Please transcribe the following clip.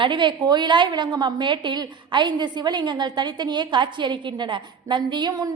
நடுவே கோயிலாய் விளங்கும் அம்மேட்டில் 5 சிவலிங்கங்கள் தனித்தனியே காட்சியளிக்கின்றன. நந்தியும் உண்டு.